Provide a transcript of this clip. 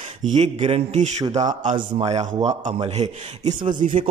ये गारंटी शुदा आजमाया हुआ अमल है। इस वजीफ़े को।